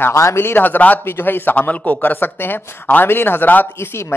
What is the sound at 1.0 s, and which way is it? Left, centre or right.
Speech, left.